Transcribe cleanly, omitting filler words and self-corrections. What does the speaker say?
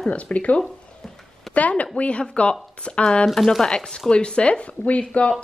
That's pretty cool. Then we have got another exclusive. We've got